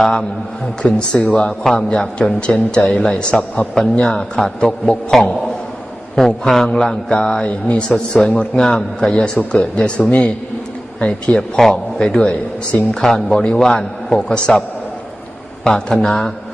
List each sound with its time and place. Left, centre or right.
0.8 s a man's voice: centre
11.0 s a man's voice: centre
15.6 s a man's voice: centre